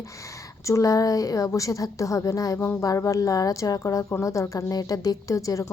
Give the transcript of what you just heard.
চুলায় বসে থাকতে হবে না এবং বারবার লাড়াচাড়া করার কোনো দরকার নেই। এটা দেখতেও যেরকম।